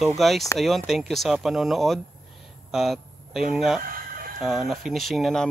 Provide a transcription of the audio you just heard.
So guys, ayun, thank you sa panonood. At ayun nga, na-finishing na namin.